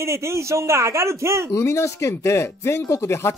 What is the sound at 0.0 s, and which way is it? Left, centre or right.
Speech, right.